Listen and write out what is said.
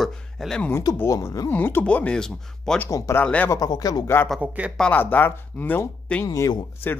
Ela é muito boa, mano. É muito boa mesmo. Pode comprar, leva pra qualquer lugar, pra qualquer paladar, não tem erro.